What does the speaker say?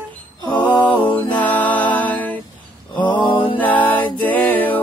All night, all night, day.